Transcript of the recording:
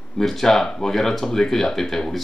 मिर्चा वगैरह सब लेके जाते थे।